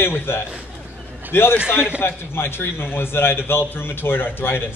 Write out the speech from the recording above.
With that. The other side effect of my treatment was that I developed rheumatoid arthritis.